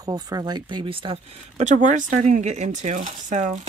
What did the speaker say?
Cool for like baby stuff, which Aurora's starting to get into. So.